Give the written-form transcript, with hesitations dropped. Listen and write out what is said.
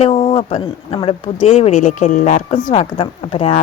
Hello, അപ്പം നമ്മുടെ പുതിയ വീഡിയോയിലേക്ക് എല്ലാവർക്കും സ്വാഗതം. അപ്പോൾ